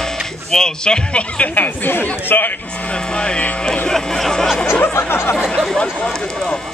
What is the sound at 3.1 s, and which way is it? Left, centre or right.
Speech, centre.